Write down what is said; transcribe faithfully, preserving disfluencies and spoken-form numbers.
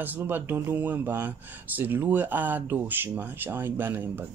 Se lu mba dondon wen mban, se lu a dooshima sha anmgbianev mbagenev.